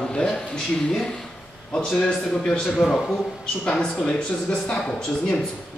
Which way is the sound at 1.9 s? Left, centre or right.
Centre.